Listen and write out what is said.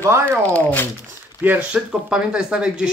Pierwszy, tylko pamiętaj, stawiaj gdzieś.